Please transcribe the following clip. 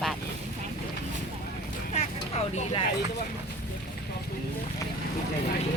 บาท เขาดีหลาย